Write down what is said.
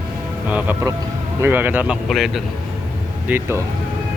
Mga kaprop. May maganda naman kulay doon. Dito.